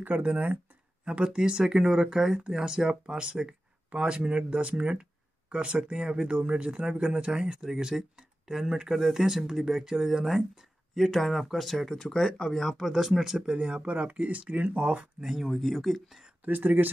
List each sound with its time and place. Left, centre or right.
0.0 s speech: right
1.2 s speech: right
8.9 s speech: centre
12.9 s speech: centre
13.6 s speech: right
15.1 s speech: centre
16.4 s speech: right